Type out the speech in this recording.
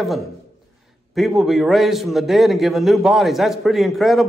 People will be raised from the dead and given new bodies. That's pretty incredible.